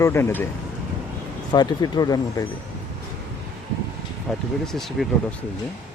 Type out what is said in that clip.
Road అండి ఇది. 40 feet road అనుకుంటా ఇది. 40 feet, 60 feet road వస్తుంది.